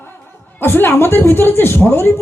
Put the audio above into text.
আসলে আমাদের ভিতরে যে ষড়রিপু।